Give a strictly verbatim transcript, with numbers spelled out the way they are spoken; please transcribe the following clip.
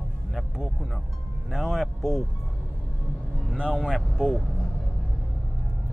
Não é pouco não. Não é pouco. Não é pouco.